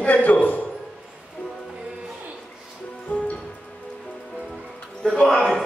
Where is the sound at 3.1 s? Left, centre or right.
Left.